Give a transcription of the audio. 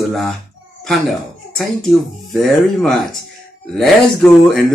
Solar panel. Thank you very much. Let's go and